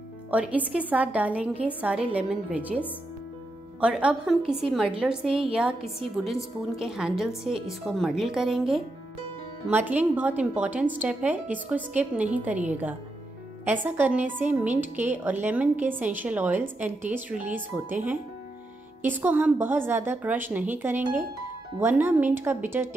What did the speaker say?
और इसके साथ डालेंगे सारे लेमन वेजेस। और अब हम किसी मडलर से या किसी वुडन स्पून के हैंडल से इसको मडल करेंगे। मडलिंग बहुत इंपॉर्टेंट स्टेप है, इसको स्किप नहीं करिएगा। ऐसा करने से मिंट के और लेमन के essential oils and taste release होते हैं। इसको हम बहुत ज़्यादा क्रश नहीं करेंगे, वरना मिंट का बिटर।